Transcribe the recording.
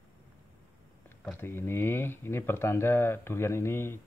Seperti ini. Ini bertanda durian ini